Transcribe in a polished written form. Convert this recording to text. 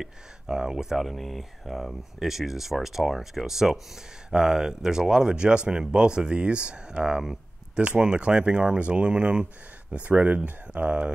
Without any issues as far as tolerance goes. So there's a lot of adjustment in both of these. This one, the clamping arm is aluminum. The threaded